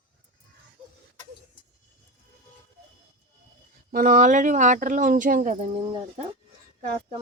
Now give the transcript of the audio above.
మనం ఆల్రెడీ వాటర్లో ఉంచాం కదండి ఇందాక, కాస్త.